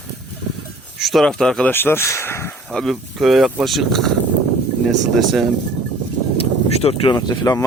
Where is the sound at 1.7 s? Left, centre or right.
Left.